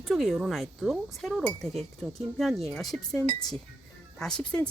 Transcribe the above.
이쪽에 이런 아이도 세로로 되게 좀 긴 편이에요. 10cm. 다 10cm.